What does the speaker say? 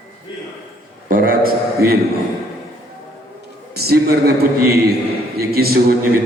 Парад вільно. Всі мирні події, які сьогодні